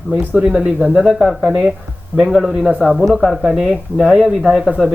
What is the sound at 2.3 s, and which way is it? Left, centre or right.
Speech, centre.